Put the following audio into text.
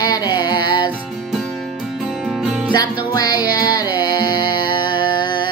It is? Is that the way it is?